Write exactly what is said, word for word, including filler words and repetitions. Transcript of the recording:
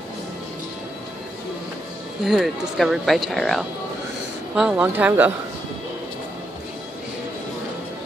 Discovered by Tyrrell. Wow, a long time ago.